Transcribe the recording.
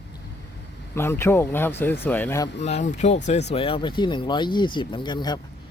นำโชคนะครับ สวยๆนะครับนำโชคสวยๆเอาไปที่120เหมือนกันครับ